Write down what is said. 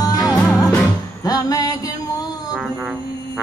Than making whoopee.